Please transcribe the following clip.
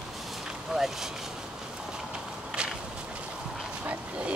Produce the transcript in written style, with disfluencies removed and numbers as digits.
Hold on.